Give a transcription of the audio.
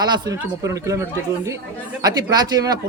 కాళహస్తి నుంచి 32 కిలోమీటర్ల దగ్గర ఉంది. అతి ప్రాచీనమైన.